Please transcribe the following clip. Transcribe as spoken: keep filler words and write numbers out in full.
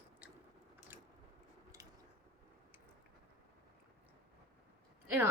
এই।